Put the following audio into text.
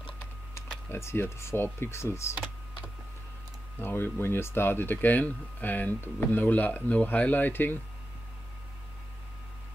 That's here the 4 pixels. Now when you start it again and with no highlighting.